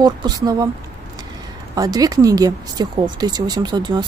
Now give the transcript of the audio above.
Корпусного. Две книги стихов 1890.